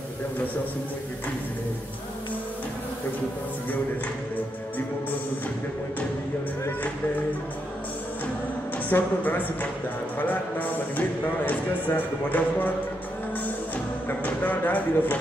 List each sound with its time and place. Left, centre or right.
8.8 s speech: left
14.0 s speech: left